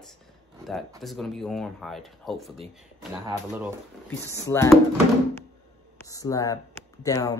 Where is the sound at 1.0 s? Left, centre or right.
Centre.